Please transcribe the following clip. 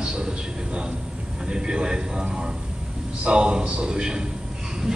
So that you could then manipulate them or sell them a solution.